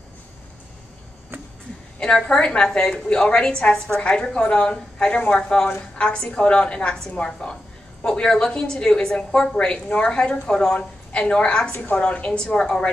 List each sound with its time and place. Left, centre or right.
2.0 s a woman's voice: centre
11.7 s a woman's voice: left
12.0 s a woman's voice: left